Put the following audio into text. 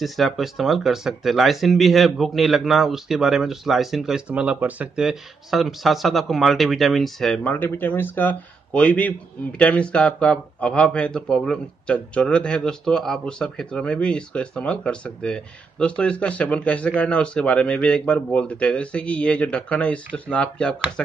Syrup का इस्तेमाल कर सकते हैं। लाइसिन भी है, भूख नहीं लगना उसके बारे में दोस्तों लाइसिन का इस्तेमाल आप कर सकते हैं। साथ साथ आपको मल्टीविटामिन्स है, मल्टीविटामिन्स का कोई भी विटामिन्स का आपका अभाव है तो प्रॉब्लम ज़रूरत है दोस्तों, आप उस सब क्षेत्रों में भी इसका इस्तेमाल कर सकते हैं। दोस्तों इसका सेवन कैसे करना है उसके बारे में भी एक बार बोल देते हैं। जैसे कि ये जो ढक्कन है इसे तो नाप के आप खा सकते।